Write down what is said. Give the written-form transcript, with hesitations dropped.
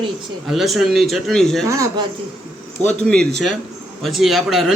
છે. આ લસણની ચટણી છે. ધાણા ભાજી. કોથમીર છે. પછી આપણા.